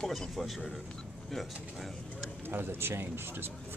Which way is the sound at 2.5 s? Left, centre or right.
Right.